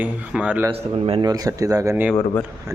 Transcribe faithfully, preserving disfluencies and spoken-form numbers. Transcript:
मारलं असतं पण मॅन्युअलसाठी जागा नाही आहे बरोबर.